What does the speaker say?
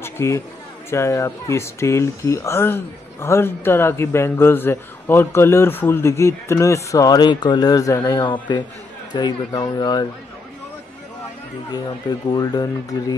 की, चाहे आपकी स्टील की, हर तरह की बैंगल्स है। और कलरफुल देखिए इतने सारे कलर्स हैं ना यहाँ पे, क्या ही बताऊँ यार। देखिए यहाँ पे गोल्डन, ग्रीन।